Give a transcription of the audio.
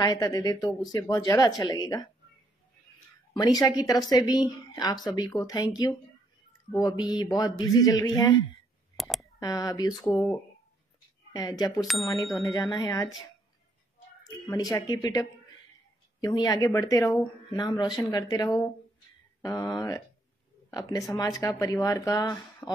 सहायता दे दे तो उसे बहुत ज़्यादा अच्छा लगेगा। मनीषा की तरफ से भी आप सभी को thank you. वो अभी बहुत बिजी चल रही है, अभी उसको जयपुर सम्मानित होने जाना है आज। मनीषा, keep it up, यूं ही आगे बढ़ते रहो, नाम रोशन करते रहो अपने समाज का, परिवार का।